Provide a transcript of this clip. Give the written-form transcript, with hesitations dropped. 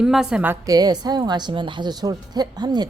입맛에 맞게 사용하시면 아주 좋습니다.